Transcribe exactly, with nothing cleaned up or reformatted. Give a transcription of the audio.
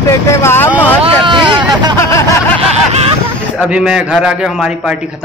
बेटे वाह, मौज कर दी। अभी मैं घर आ गया, हमारी पार्टी खत्म।